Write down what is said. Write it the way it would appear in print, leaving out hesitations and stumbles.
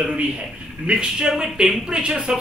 जरूरी है। मिक्सचर में टेम्परेचर।